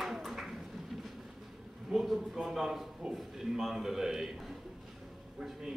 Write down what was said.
Mutup Gondang's Puft in Mandalay, which means